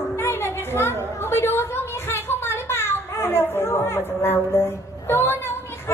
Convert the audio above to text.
ได้เลยไหมคะลองไปดูซิว่ามีใครเข้ามาหรือเปล่า ได้เลย เคยมองมาทางเราเลย ดูนะว่ามีใคร